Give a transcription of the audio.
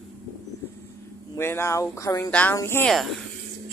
We're now coming down here.